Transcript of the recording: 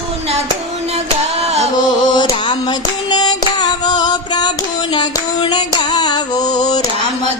ગુણ ગાવો. રામ ધૂન ગાવો, પ્રભુના ગુણ ગાવો. રામ.